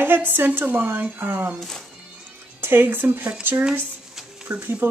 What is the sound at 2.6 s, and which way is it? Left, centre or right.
Speech, right.